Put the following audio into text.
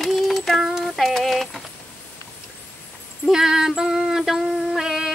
Rau tes niag npoo ncoo es.